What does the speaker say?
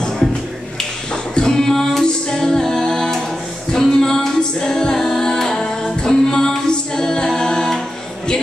Come on, Stella. Come on, Stella. Come on, Stella. Get